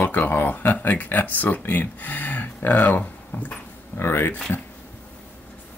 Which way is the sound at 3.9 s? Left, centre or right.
Left.